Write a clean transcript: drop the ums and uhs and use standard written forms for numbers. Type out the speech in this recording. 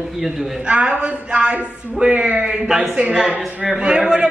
You do it. I swear, don't say that. You swear for It would have